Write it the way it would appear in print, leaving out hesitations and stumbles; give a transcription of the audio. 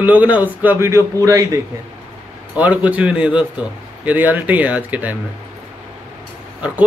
लोग ना उसका वीडियो पूरा ही देखें, और कुछ भी नहीं है दोस्तों, ये रियलिटी है आज के टाइम में। और कोई।